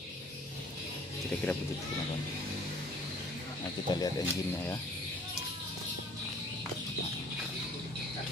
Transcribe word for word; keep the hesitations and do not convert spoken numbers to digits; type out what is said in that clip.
Kira-kira begitu teman-teman. Nah, kita lihat engine-nya ya.